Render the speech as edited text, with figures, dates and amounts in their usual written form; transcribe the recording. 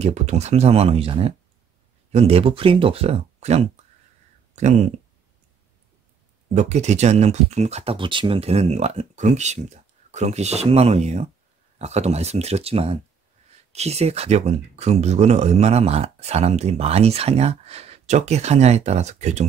게 보통 3, 4만 원이잖아요. 이건 내부 프레임도 없어요. 그냥 몇 개 되지 않는 부품 갖다 붙이면 되는 그런 키트입니다. 그런 키트이 10만 원이에요. 아까도 말씀드렸지만 키트의 가격은 그 물건을 얼마나 사람들이 많이 사냐 적게 사냐에 따라서 결정.